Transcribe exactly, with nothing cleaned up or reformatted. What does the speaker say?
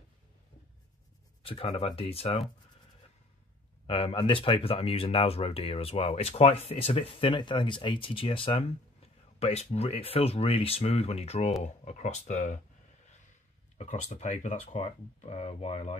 To kind of add detail. Um, and this paper that I'm using now is Rhodia as well. It's quite, it's a bit thin. I think it's eighty G S M, but it's it feels really smooth when you draw across the across the paper. That's quite uh, why I like.